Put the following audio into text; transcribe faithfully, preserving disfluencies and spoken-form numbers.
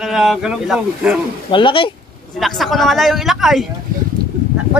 Malaki. Sinaksak ko na nga lang yung ilak ay.